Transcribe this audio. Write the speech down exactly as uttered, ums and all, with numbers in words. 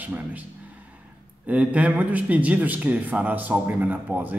Semanas. E tem muitos pedidos que falar sobre menopausa.